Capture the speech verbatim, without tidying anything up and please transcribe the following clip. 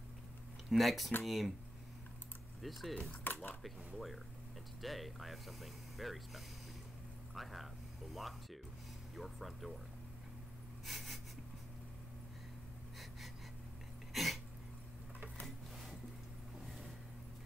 Next meme. This is the Lockpicking Lawyer, and today I have something very special for you. I have the lock to your front door.